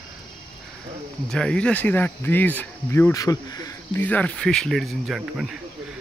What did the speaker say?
You just see that these beautiful, these are fish, ladies and gentlemen.